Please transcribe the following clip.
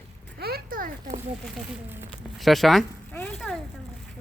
Мене теж так буде. Що? Мене теж там.